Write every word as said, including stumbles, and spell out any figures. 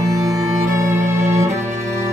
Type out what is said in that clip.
(no speech)